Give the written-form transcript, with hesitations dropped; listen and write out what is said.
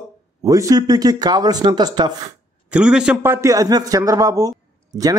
వైసీపీకి కావలసినంత stuff. Telugu Desam party అధినేత చంద్రబాబు, జన